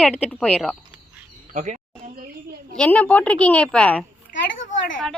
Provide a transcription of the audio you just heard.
எடுத்துட்டு போயிடுறோம். ஓகே. என்ன போட்டிருக்கீங்க இப்போ? கடுகு போடு.